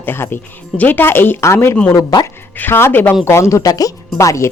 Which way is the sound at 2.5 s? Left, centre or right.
Left.